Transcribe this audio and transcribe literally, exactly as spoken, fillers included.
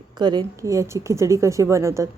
करेन की याची खिचडी कशी बनवतात.